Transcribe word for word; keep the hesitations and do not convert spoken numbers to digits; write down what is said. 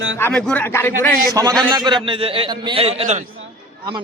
আমি ঘুরে- গাড়ি ঘুরে সমাধান না করে আপনি যে এই- এই- এই ধরেন। আমার।